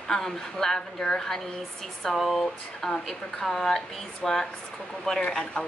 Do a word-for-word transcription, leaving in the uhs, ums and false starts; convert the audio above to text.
Um, lavender, honey, sea salt, um, apricot, beeswax, cocoa butter, and